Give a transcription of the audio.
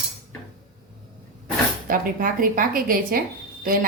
તો આપણી ભાખરી પાકી ગઈ છે, તો એના